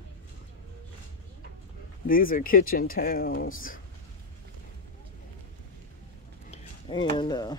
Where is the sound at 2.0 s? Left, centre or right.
Left.